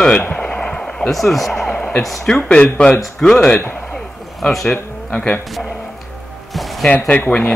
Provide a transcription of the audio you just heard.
Good. This is... It's stupid, but it's good. Oh shit. Okay. Can't take Winion